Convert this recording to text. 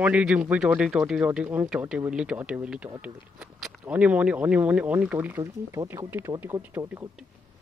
ओनी जिम्पी चोटी चोटी चोटी उन चोटी बिल्ली चोटी बिल्ली चोटी बिल्ली ओनी मोनी ओनी मोनी ओनी चोटी चोटी चोटी कोटी चोटी कोटी चोटी कोटी।